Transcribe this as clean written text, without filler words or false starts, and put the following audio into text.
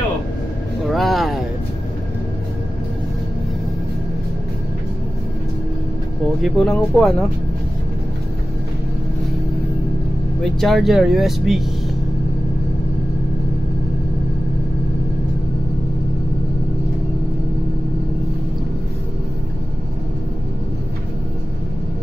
Alright. Pogi po ng upuan, no? With charger, USB.